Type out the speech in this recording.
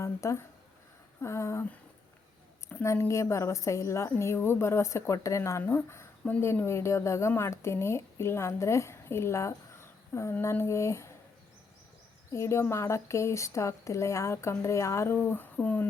ಅಂತ ನನಗೆ ಭರವಸೆ ಇಲ್ಲ. ನೀವು ಭರವಸೆ ಕೊಟ್ಟರೆ ನಾನು ಮುಂದಿನ ವೀಡಿಯೋದಾಗ ಮಾಡ್ತೀನಿ, ಇಲ್ಲ ಅಂದರೆ ಇಲ್ಲ. ನನಗೆ ವೀಡಿಯೋ ಮಾಡೋಕ್ಕೆ ಇಷ್ಟ ಆಗ್ತಿಲ್ಲ, ಯಾಕಂದರೆ ಯಾರೂ.